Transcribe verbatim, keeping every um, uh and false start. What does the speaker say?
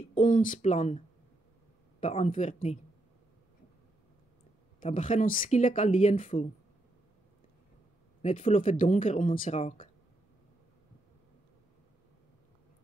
Ons plan beantwoord nie. Dan begin ons skielik alleen voel. En dit voel of dit donker om ons raak.